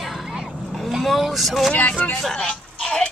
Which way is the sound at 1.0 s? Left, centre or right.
Centre.